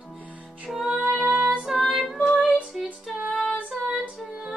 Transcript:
Try as I might, it doesn't.